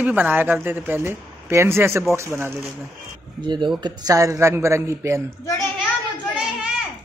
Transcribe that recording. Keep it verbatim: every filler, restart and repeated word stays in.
भी बनाया करते थे पहले, पेन से ऐसे बॉक्स बना लेते थे। ये देखो कितने सारे रंग बिरंगी पेन जुड़े हैं, वो जुड़े हैं।